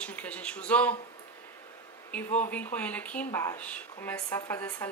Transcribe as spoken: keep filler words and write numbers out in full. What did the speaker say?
Que a gente usou. E vou vir com ele aqui embaixo. Começar a fazer essa